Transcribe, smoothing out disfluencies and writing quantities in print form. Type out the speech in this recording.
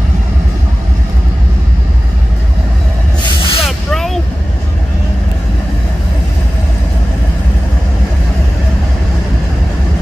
What's up, bro?